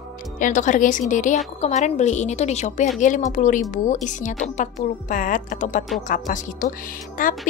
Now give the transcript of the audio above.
Dan untuk harganya sendiri, aku kemarin beli ini tuh di Shopee harganya 50.000, isinya tuh 40 pad atau 40 kapas gitu. Tapi